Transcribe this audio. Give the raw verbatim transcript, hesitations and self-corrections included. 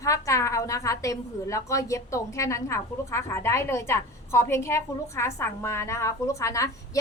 ผ้ากาวนะคะ เต็มผืนแล้วก็เย็บตรงแค่นั้นค่ะ คุณลูกค้าขาได้เลยจ้ะขอเพียงแค่คุณลูกค้าสั่งมานะคะ คุณลูกค้านะ